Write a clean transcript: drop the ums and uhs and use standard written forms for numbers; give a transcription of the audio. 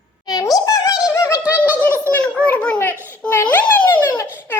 আমি বাবা রে বাবা ঠান্ডা জলে স্নান করবো না, না না না না না না।